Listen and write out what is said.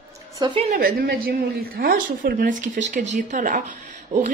صافي أنا بعد ما ديموليتها شوفوا البنات كيفاش كتجي طالعه.